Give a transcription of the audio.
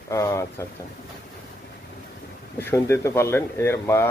আচ্ছা আচ্ছা, শুনতে তো পারলেন, এর মা।